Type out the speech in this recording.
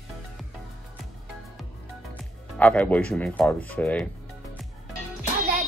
I've had way too many carbs today.